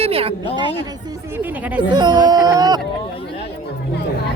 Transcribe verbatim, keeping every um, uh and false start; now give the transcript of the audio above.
เนี่ย ได้ซีซีพี่เนี่ยก็ได้ โอ้